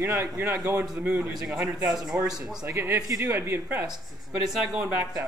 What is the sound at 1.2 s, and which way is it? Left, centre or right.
A man's voice, centre.